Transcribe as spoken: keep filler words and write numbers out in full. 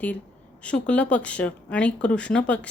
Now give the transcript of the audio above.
शुक्ल पक्ष आणि कृष्ण पक्ष.